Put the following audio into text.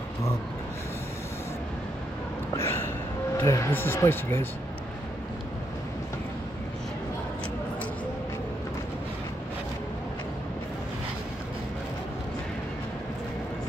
Damn, this is spicy, guys.